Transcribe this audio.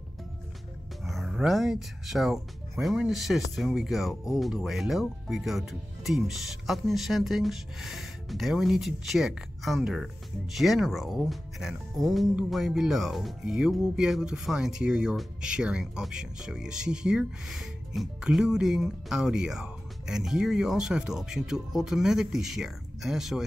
Alright, so when we're in the system, we go all the way low, we go to Teams admin settings, then we need to check under General, and then all the way below you will be able to find here your sharing options. So you see here, including audio, and here you also have the option to automatically share. So